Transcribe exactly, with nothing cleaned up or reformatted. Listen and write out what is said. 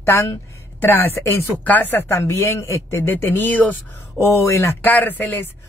Están tras en sus casas también este, detenidos o en las cárceles.